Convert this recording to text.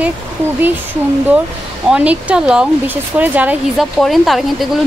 খুবই সুন্দর, অনেকটা লং, বিশেষ করে যারা হিজাব পরেন তারা কিন্তু এগুলো।